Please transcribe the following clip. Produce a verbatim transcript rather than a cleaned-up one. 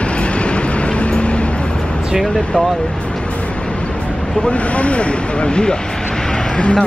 It's really tall. そこに何よりにが。 No.